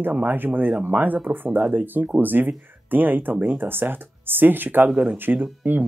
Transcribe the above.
Ainda mais de maneira mais aprofundada e que inclusive tem aí também, tá certo? Certificado garantido e